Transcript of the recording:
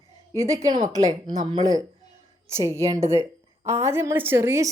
ഇതൊക്കെയാണ് മക്കളെ നമ്മൾ ചെയ്യേണ്ടത്. ആദ്യം നമ്മൾ ചെറിയ